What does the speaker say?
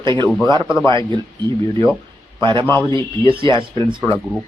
എങ്കിൽ ഉപകാരപ്രദമായെങ്കിൽ ഈ വീഡിയോ പരമാവധി PSC ആസ്പിരൻസിനുള്ള ഗ്രൂപ്പ്.